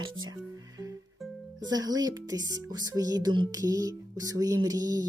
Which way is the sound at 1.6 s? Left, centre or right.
Centre.